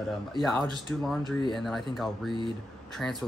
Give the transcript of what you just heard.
But yeah, I'll just do laundry and then I think I'll read, transfer.